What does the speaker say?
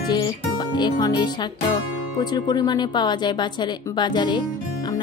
যে এখন এই শাকটা প্রচুর পরিমাণে পাওয়া যায় বাজারে।